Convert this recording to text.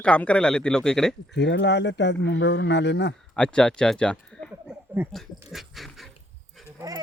काम करायला आले ते लोक इकडे? फिरायला आले, त्याच मुंबईवरून आले ना. अच्छा.